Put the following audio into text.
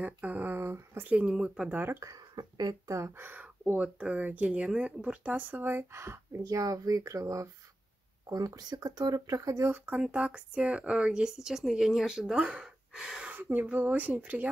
Последний мой подарок — это от Елены Буртасовой. Я выиграла в конкурсе, который проходил ВКонтакте. Если честно, я не ожидала. Мне было очень приятно.